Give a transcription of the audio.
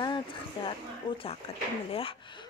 تخثر وتعقد مليح.